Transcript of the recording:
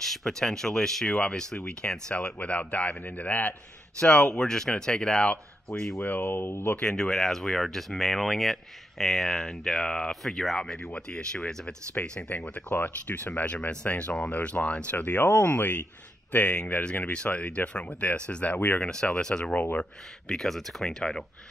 Potential issue. Obviously, we can't sell it without diving into that. So we're just going to take it out. We will look into it as we are dismantling it and figure out maybe what the issue is, if it's a spacing thing with the clutch, do some measurements, things along those lines. So the only thing that is going to be slightly different with this is that we are going to sell this as a roller because it's a clean title.